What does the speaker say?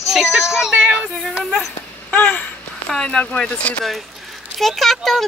Fica com Deus. Fica com Deus. Ai, não aguento esses dois. Fica com